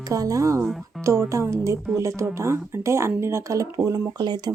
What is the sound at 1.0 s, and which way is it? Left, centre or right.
Speech, right.